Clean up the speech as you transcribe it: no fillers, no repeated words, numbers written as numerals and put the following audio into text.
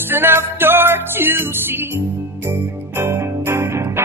Enough door to see.